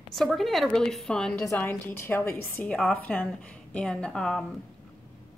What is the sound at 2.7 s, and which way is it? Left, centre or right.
A woman's voice, centre.